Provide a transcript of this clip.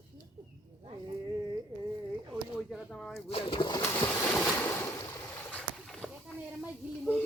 ওই জায়গাতে আমি ঘুরে। এখানে এরম।